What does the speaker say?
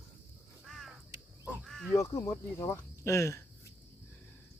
เหยื่อคือหมดดีแท้วะ เออ